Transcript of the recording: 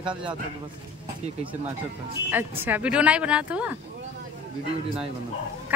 देखा जाता कि बस के कैसे नाचत है। अच्छा, वीडियो नहीं बनात हुआ? वीडियो वीडियो नहीं बनत।